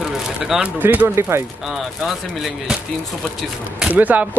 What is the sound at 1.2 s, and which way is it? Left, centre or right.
Speech, right.